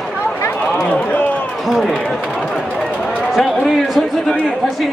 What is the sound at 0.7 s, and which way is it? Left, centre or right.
Run, left.